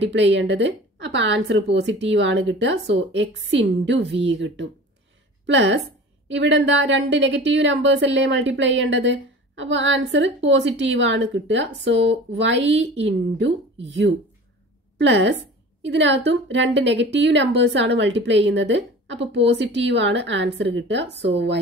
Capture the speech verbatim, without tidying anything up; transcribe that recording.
Multiply ചെയ്യേണ്ടത്. അപ്പൊ answer positive ആണ് കിട്ടുക. So X into V കിട്ടും. പ്ലസ് ഇവിടെ എന്താ, രണ്ട് നെഗറ്റീവ് നമ്പേഴ്സ് അല്ലേ മൾട്ടിപ്ലൈ ചെയ്യേണ്ടത്? അപ്പോൾ ആൻസർ പോസിറ്റീവ് ആണ് കിട്ടുക. So y into u. Plus ഇതിനകത്തും രണ്ട് നെഗറ്റീവ് നമ്പേഴ്സ് ആണ് മൾട്ടിപ്ലൈ ചെയ്യുന്നത്. അപ്പോൾ പോസിറ്റീവ് ആണ് ആൻസർ കിട്ടുക. So Y.